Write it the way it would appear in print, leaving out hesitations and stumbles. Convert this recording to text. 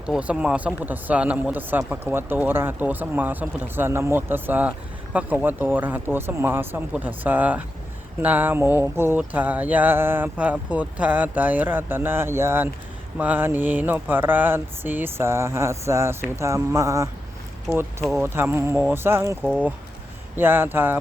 Arahato sammāsambuddhassa. Namo tassa bhagavato arahato sammāsambuddhassa. Namo tassa bhagavato arahato sammāsambuddhassa. Namo buddhāya. พระพุทธไตรรัตนญาณ มณีนพรัตน์ sīsahassa sudhammā, buddho dhammo saṅgho, yathā